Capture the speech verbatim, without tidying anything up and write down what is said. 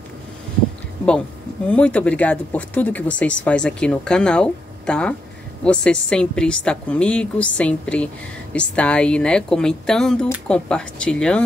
Bom, muito obrigado por tudo que vocês fazem aqui no canal, tá? Você sempre está comigo, sempre está aí, né, comentando, compartilhando.